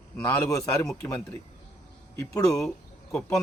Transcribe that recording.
నాలుగోసారి ముఖ్యమంత్రి. ఇప్పుడు కుప్పం.